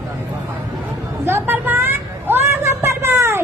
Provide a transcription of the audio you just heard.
জব্বার ভাই, ও জব্বার ভাই।